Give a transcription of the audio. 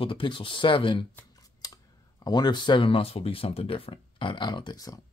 With the Pixel 7, I wonder if 7 months will be something different. I don't think so.